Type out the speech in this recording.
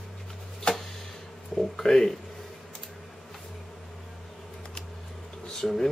Okay. Zoom in.